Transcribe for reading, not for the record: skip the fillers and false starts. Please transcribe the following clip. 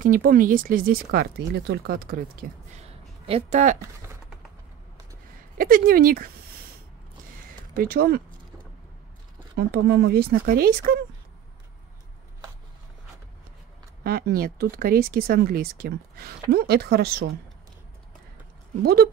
Не помню, есть ли здесь карты или только открытки. Это дневник. Причем он, по-моему, весь на корейском. А, нет, тут корейский с английским. Ну, это хорошо. Буду.